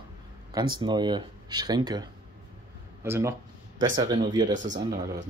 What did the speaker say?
Ganz neue Schränke. Also noch besser renoviert als das andere.